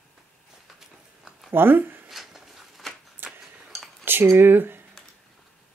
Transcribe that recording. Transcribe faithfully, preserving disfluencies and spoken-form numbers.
One, two,